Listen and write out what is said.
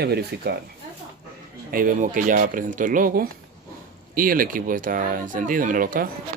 Verificar. Ahí vemos que ya presentó el logo y el equipo está encendido, míralo acá.